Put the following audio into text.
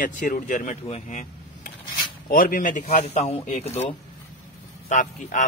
अच्छे root germinate हुए हैं। और भी मैं दिखा देता हूं एक दो, ताकि आप।